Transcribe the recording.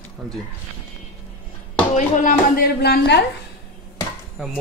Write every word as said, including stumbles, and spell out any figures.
জি। তো ওই হলো আমাদের ব্লান্ডার।